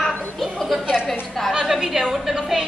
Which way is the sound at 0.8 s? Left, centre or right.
Right.